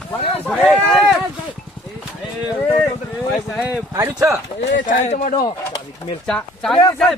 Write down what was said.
સાહેબ. હારું છે. એ ચાલ ટમાટો. ચાલ સાહેબ.